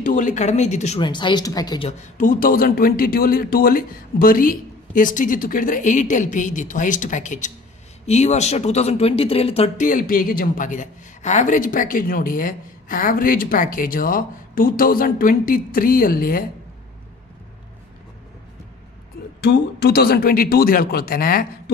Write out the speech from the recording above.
2 ಅಲ್ಲಿ ಕಡಿಮೆ ಇದ್ದಿತ್ತು students highest package. 2022 ಅಲ್ಲಿ ಬರೀ ಎಷ್ಟಿದ್ದಿತ್ತು ಕೇಳಿದರೆ 8 LPA ಇದ್ದಿತ್ತು ಹೈಯೆಸ್ಟ್ ಪ್ಯಾಕೇಜ್. ಈ ವರ್ಷ 2023ಯಲ್ಲಿ 30 LPAಗೆ ಜಂಪ್ ಆಗಿದೆ. ಆ್ಯಾವ್ರೇಜ್ ಪ್ಯಾಕೇಜ್ ನೋಡಿ, ಆ್ಯಾವ್ರೇಜ್ ಪ್ಯಾಕೇಜು 2023ಯಲ್ಲಿ 2022 ಹೇಳ್ಕೊಳ್ತೇನೆ.